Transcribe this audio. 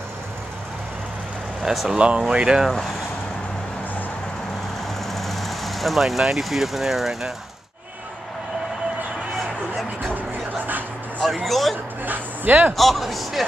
That's a long way down. I'm like 90 feet up in the air right now. Oh, you going? Yeah. Oh, shit.